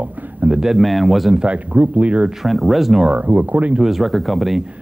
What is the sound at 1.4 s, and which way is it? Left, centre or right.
Speech, right.